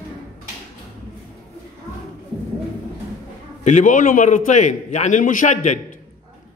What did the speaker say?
اللي بقوله مرتين يعني المشدد.